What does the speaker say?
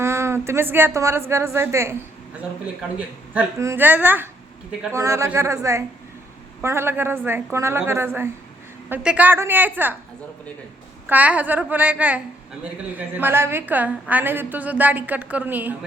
तुम्हीच घ्या, तुम्हालाच गरज आहे ते. 1000 रुपये काढून घे, चल. जा जा. किती काढ? कोणाला गरज आहे? कोणाला गरज आहे? कोणाला गरज आहे? मग ते काढून यायचं. 1000 रुपये काय? काय 1000 रुपयाला आहे काय? अमेरिकेला विकायचं. मला विक आणि तुझं दाढी कट करून ये.